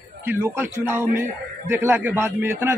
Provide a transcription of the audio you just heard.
कि लोकल चुनाव में देखला के बाद में इतना।